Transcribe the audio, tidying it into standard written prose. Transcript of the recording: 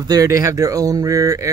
There they have their own rear